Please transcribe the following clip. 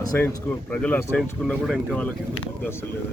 ప్రజలు అసహించుకున్నా కూడా ఇంకా వాళ్ళకి ఎందుకు బుద్ధి వస్తలేదు.